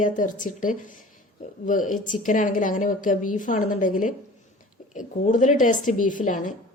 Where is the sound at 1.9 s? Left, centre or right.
Left.